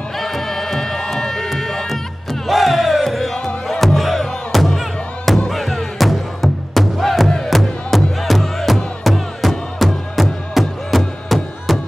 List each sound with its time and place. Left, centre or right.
0.2 s music: centre
1.5 s run: centre
2.4 s crowd: centre
3.8 s music: centre